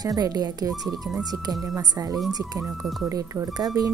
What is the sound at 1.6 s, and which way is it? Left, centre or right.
Speech, right.